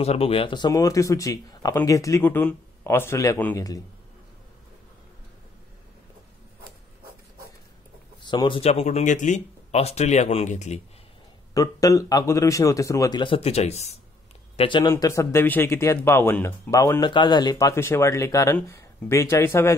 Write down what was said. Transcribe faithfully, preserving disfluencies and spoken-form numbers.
बघूया. तर समवर्ती सूची आपण घेतली कुठून? ऑस्ट्रेलियाकडून घेतली. समोर सूची आपण कुठून घेतली? ऑस्ट्रेलियाकडून घेतली. टोटल अगोदर विषय होते सुरुवातीला सत्तेचाळीस, त्याच्यानंतर सध्या विषय किती आहेत? बावन्न. बावन्न का झाले? पाच विषय वाढले, कारण बेचाळीसाव्या.